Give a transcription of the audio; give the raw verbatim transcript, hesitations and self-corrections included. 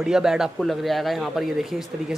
बढ़िया बेड आपको लग जाएगा यहाँ पर। ये देखिए इस तरीके से।